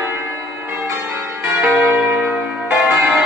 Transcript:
(no speech)